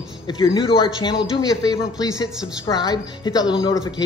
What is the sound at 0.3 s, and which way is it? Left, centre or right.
A woman's voice, left.